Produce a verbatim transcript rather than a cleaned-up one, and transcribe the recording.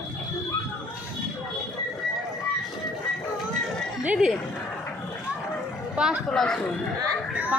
दीदी पाँच प्लस हो।